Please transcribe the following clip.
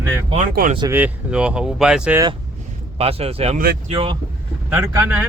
અને કોણ કોણ છે? જો ઊભા છે, પાછળ છે અમૃત્યો. તડકાના.